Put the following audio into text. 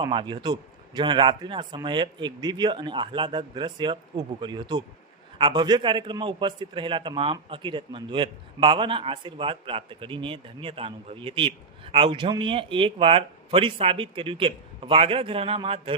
આવ્યું હતું, જેણે રાત્રિના સમયે એક દિવ્ય અને આહલાદક દ્રશ્ય ઊભું કર્યું હતું. આ ભવ્ય કાર્યક્રમમાં ઉપસ્થિત રહેલા તમામ અકીદતમંદોએ બાવાના આશીર્વાદ પ્રાપ્ત કરીને ધન્યતા અનુભવી હતી. આ ઉજવણીએ એકવાર ફરી સાબિત કર્યું કે વાગરા ઘરાનામાં ધર્મ.